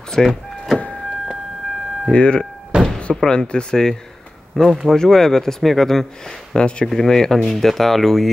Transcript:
Toksai. Ir supranti, jisai, nu, važiuoja, bet esmė, kad mes čia grynai ant detalių jį.